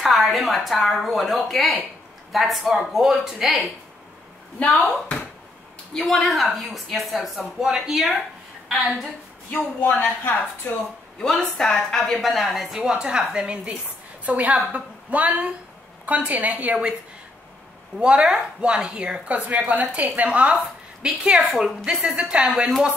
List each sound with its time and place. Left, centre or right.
0.0 s speech: centre
5.0 s a sound: left
5.9 s speech: centre
9.5 s speech: left
11.1 s speech: centre
14.2 s a woman's voice: right
17.9 s a woman's voice: centre
21.0 s speech: centre
22.1 s a woman's voice: centre